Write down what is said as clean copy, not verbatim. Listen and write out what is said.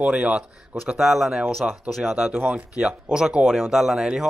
Korjaat, koska tällainen osa tosiaan täytyy hankkia. Osakoodi on tällainen, eli.